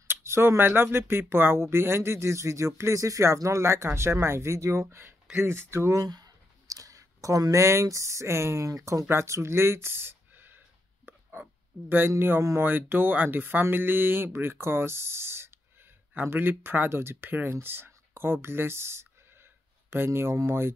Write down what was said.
So my lovely people, I will be ending this video. Please, if you have not liked and shared my video, please do comment and congratulate Benny Omoedo and the family, because I'm really proud of the parents. God bless Benny Omoedo.